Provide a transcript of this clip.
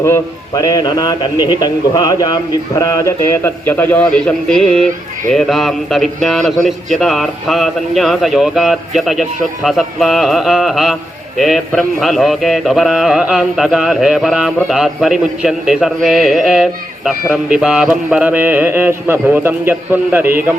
పరేణ నాకన్నిహితం గుహాయాం విభ్రాజతే తద్యతయో విశంతి. వేదాంత విజ్ఞాన సునిశ్చితార్థా సన్యాస యోగాద్యతయః శుద్ధసత్వాః తే బ్రహ్మలోకే దుపరాంతకాలే పరామృతాత్ పరిముచ్యంతి సర్వే. దహ్రం విపాపం పరమేష్మభూతం యత్పుండరీకం.